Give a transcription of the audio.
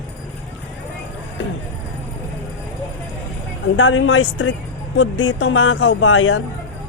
Ang daming mga street food dito, mga kaubayan.